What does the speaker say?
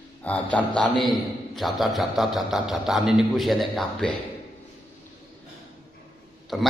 Catatane, data-data, data-datane niku wis enek kabeh.